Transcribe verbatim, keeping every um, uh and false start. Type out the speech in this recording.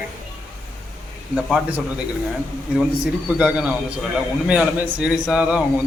இந்த பாட்டு சொல்கிறத கேளுங்க. இது வந்து சிரிப்புக்காக நான் வந்து சொல்லலை, உண்மையாலுமே சீரியஸாக தான் அவங்க வந்து.